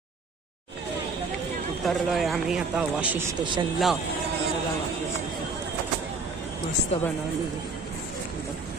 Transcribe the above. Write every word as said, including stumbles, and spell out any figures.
उतरलोय आम्ही आता वाशी स्टेशनला. बघा वाशी स्टेशन मस्त बनवली.